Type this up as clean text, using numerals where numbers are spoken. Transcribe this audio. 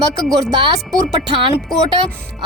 Gurdaspur, Pathankot.